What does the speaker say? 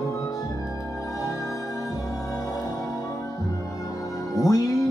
We.